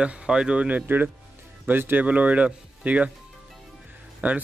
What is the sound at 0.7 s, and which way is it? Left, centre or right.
Speech, right.